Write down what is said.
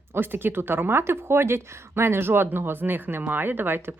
Ось такі тут аромати входять. У мене жодного з них немає. Давайте.